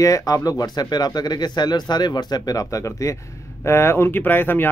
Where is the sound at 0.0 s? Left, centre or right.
Left.